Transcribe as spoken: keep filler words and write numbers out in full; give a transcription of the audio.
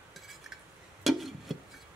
(no speech)